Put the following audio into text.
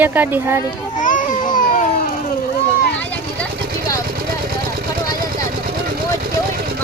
એકાદી હારી. ફરવા જતા. ફૂલ મોજ.